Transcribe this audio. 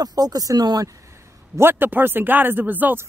Focusing on what the person got as the results.